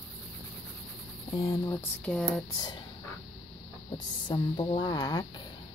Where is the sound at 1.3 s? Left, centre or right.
Centre.